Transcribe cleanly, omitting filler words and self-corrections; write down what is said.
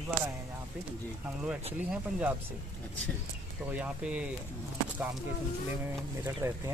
बार आए हैं यहाँ पे। जी। हम लोग एक्चुअली हैं पंजाब से। अच्छा। तो यहाँ पे काम के सिलसिले में मेरठ रहते हैं।